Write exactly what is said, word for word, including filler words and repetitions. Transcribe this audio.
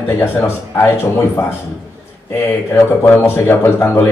Ya se nos ha hecho muy fácil. Eh, creo que podemos seguir aportándole.